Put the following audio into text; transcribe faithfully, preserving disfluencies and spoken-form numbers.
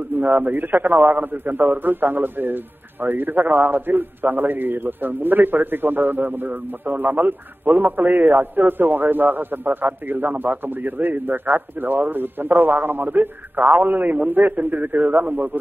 அந்த இருசக்கர வாகனத்தில் சென்றவர்கள் தங்களது இருசக்கர வாகனத்தில் தங்களை முன்னிலைப்படுத்திக் கொண்ட மட்டுமில்லாமல் பொதுமக்களை அச்சுறுத்தும் வகையாக சென்ற காட்சிகள் தான் நாம் பார்க்க முடிகிறது. இந்த காட்சிகள் அவர்கள் சென்ற வாகனமானது காவல் நிலையம் முன்பே சென்றிருக்கிறது தான் நம்ம.